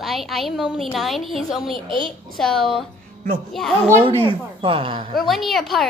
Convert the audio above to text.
I am only 9, he's only 8, so No, yeah. 45. We're 1 year apart.